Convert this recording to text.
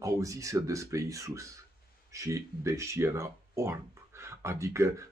Auzise despre Isus și, deși era orb, adică